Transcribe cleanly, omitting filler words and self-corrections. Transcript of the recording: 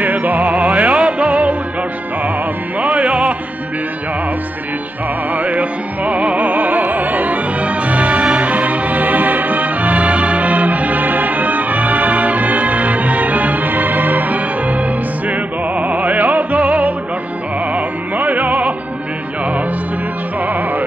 Седая, долгожданная, меня встречает мать. Седая, долгожданная, меня встречает.